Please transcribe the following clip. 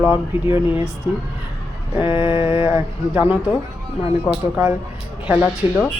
Blog video নিয়ে এসেছি। জানো তো, মানে গতকাল খেলা ছিল।